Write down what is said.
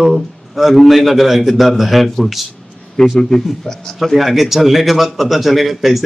तो नहीं लग रहा है कि दर्द है कुछ। अभी आगे चलने के बाद पता चलेगा कैसे।